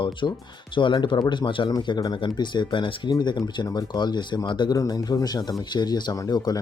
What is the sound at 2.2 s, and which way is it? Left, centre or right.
Speech, left.